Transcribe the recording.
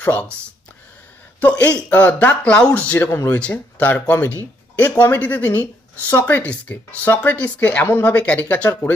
Frogs. তো এই the clouds যেরকম রয়েছে তার কমেডি, এই কমেডিতে তিনি সক্রেটিসকে এমনভাবে ক্যারিকাচার করে।